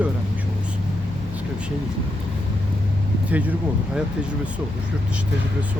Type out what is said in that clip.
Öğrenmiş olursun. Başka bir şey değil. Tecrübe olur, hayat tecrübesi olur, yurt dışı tecrübesi.